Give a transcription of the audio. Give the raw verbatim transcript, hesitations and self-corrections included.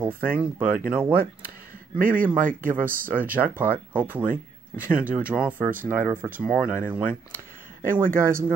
Whole thing, but you know what? Maybe it might give us a jackpot, hopefully. We're gonna do a draw for tonight or for tomorrow night anyway. Anyway, guys, I'm gonna